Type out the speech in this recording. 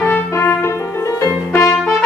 (no speech)